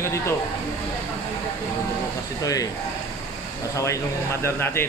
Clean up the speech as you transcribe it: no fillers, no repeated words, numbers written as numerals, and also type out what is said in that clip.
Dito. Bukas ito eh. Pasaway nung mother natin.